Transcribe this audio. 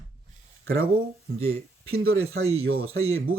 그리고 이제 핀돌의 사이 요 사이에 무게.